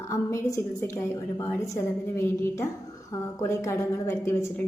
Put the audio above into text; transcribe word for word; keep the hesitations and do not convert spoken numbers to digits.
അമ്മയുടെ ചികിത്സയ്ക്കായി ഒരുപാട് ചിലവിന് വേണ്ടിയിട്ട് കുറേ കടങ്ങൾ വരുത്തി വെച്ചിട്ടുണ്ട്.